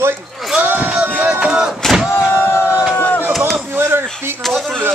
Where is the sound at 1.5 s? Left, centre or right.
Centre.